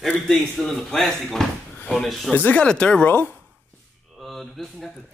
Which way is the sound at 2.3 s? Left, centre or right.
Centre.